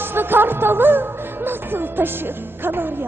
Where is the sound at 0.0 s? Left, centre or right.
Right.